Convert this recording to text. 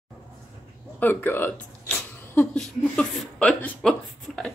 Oh Gott. Ich muss euch was zeigen.